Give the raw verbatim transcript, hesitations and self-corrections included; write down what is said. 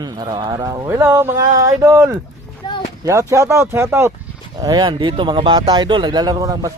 Araw-araw. Hello mga idol. Shout, shout out, shout out. Ayan, dito mga bata idol, naglalaro ng.